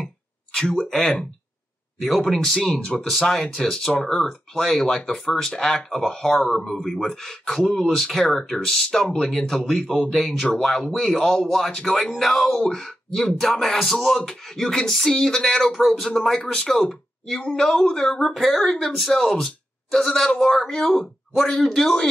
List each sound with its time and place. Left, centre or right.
0.0 s a sound: centre
0.8 s speech: centre
2.2 s speech: centre
10.0 s speech: centre
10.4 s speech: centre